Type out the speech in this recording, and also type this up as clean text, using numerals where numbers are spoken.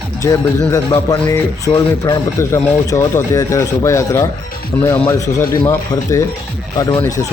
જે બજરંગદાસ બાપાની 16મી પ્રાણ પ્રતિષ્ઠા મહોત્સવ હતો તે અત્યારે શોભાયાત્રા અમે અમારી સોસાયટીમાં ફરતે કાઢવાની છે.